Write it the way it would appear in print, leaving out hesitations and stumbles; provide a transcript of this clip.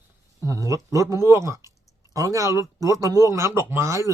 รสมะม่วงอ่ะ เอาง่ายรสมะม่วงน้ำดอกไม้เลย